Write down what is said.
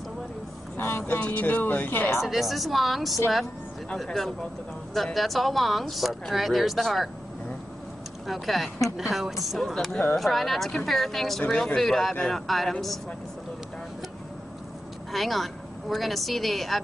So what is Same thing you do with cows. Okay, so this is lungs left. Okay, so both of those. That's all lungs. All right, there's the heart. Okay, no, it's not. Try not to compare things to real food items. It looks like it's a little darker. Hang on. We're going to see the